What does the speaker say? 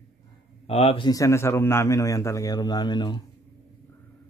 Ah, pasensya na sa room namin, oh. Yan talaga yung room namin, oh.